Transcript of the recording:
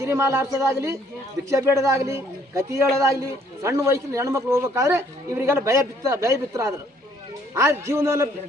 ಮಾಲ ಆರ್ಸೋದಾಗಲಿ, ಭಿಕ್ಷೆ ಬೇಡೋದಾಗಲಿ, ಕತಿ ಹೇಳೋದಾಗಲಿ, ಸಣ್ಣ ವಯಸ್ಸಿನ ಹೆಣ್ಮಕ್ಳು ಹೋಗ್ಬೇಕಾದ್ರೆ ಇವರಿಗೆಲ್ಲ ಭಯ ಬಿತ್ತರಾದ್ರು. ಆ ಜೀವನದಲ್ಲಿ.